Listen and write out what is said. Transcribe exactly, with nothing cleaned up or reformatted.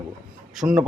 শূন্য।